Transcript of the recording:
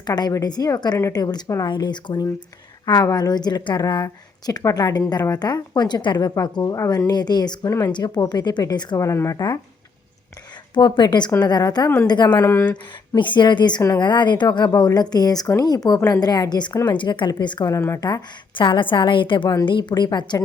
కడాయి పెట్టేసి ఒక 2 table spoon oil వేసుకొని ఆవాలు, జీలకర్ర చిటపట్లాడిన తర్వాత కొంచెం కరివేపాకు అవన్నీ అయితే వేసుకొని మంచిగా పోపు అయితే పెట్టేసుకోవాలన్నమాట. పోపు పెట్టేసుకున్న తర్వాత ముందుగా మనం మిక్సీలో తీసుకున్నాం కదా, అదైతే ఒక బౌల్లోకి తీసేసుకొని ఈ పోపుని అందరూ యాడ్ చేసుకుని మంచిగా కలిపేసుకోవాలన్నమాట. చాలా చాలా అయితే బాగుంది. ఇప్పుడు ఈ పచ్చడి.